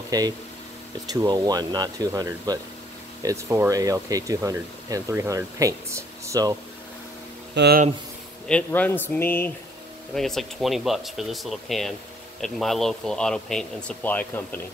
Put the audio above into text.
It's 201, not 200, but it's for ALK 200 and 300 paints. So it runs me, I think it's like 20 bucks for this little can at my local auto paint and supply company.